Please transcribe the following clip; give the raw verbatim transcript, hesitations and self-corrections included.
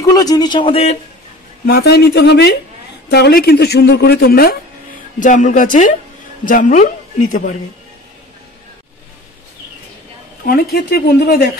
এগুলো জিনিস আমাদের মাথায় নিতে হবে, তাহলে কিন্তু সুন্দর করে তোমরা জামরুল গাছে জামরুল নিতে পারবে। অনেক ক্ষেত্রে বন্ধুরা দেখা।